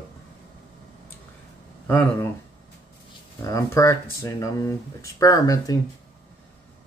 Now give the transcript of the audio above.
I don't know. I'm practicing. I'm experimenting.